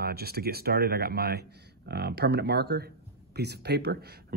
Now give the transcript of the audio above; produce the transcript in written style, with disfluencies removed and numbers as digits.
Just to get started, I got my permanent marker, piece of paper.